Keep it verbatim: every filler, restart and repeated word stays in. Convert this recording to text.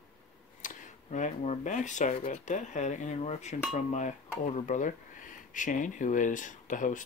Right, we're back. Sorry about that. Had an interruption from my older brother, Shane, who is the host.